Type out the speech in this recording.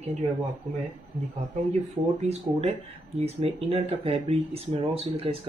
जो है वो आपको मैं दिखाता हूँ। ये 4 पीस कोट है, ये इसमें इनर का फैब्रिक, इसमें रॉ सिल्क का इसका।